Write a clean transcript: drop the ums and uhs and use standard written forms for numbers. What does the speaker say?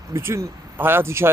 Bütün hayat hikaye.